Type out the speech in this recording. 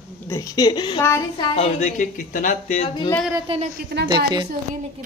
देखिए बारिश आ रही है। अब देखिए कितना तेज धूप। अभी लग रहा था ना कितना बारिश होगी, लेकिन।